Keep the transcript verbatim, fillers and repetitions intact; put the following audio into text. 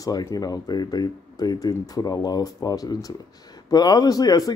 Like, you know, they, they, they didn't put a lot of thought into it. But honestly, I think.